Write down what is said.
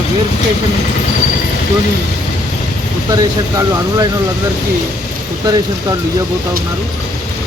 Verification తోని కొత్త ration కార్డులు అర్హులైన వాళ్ళందరికీ కొత్త రేషన్ కార్డులు ఇవ్వబోతూ ఉన్నారు.